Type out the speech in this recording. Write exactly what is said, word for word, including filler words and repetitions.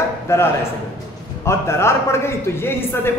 दरार ऐसे करके, और दरार पड़ गई तो ये हिस्सा देखो।